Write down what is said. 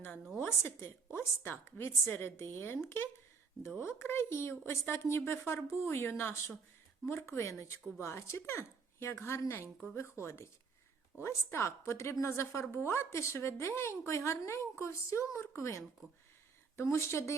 Наносити ось так від серединки до країв. Ось так ніби фарбую нашу морквиночку. Бачите, як гарненько виходить? Ось так потрібно зафарбувати швиденько і гарненько всю морквинку. Тому що